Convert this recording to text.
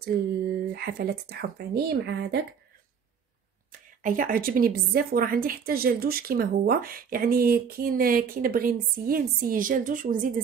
الحفلات تاعهم فاني مع هذاك. ايا عجبني بزاف، وراه عندي حتى gel douche كيما هو، يعني كي نبغي نسييه نسيي gel douche ونزيد.